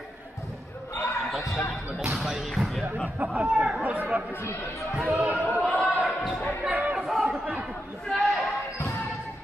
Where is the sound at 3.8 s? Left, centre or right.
Right.